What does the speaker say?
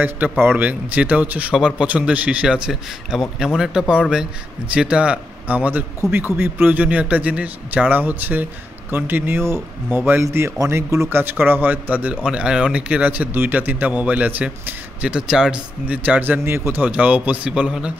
একটা power bank যেটা হচ্ছে সবার পছন্দের শীর্ষে আছে এবং এমন একটা পাওয়ার ব্যাংক যেটা আমাদের খুবই খুবই প্রয়োজনীয় একটা জিনিস। যারা হচ্ছে কন্টিনিউ মোবাইল দিয়ে অনেকগুলো কাজ করা হয় তাদের অনেকের আছে দুইটা তিনটা মোবাইল আছে, যেটা চার্জার নিয়ে কোথাও যাওয়া পসিবল হয় না।